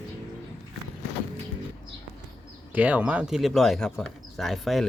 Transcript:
แกะออกมาเป็นที่เรียบร้อยครับสายไฟ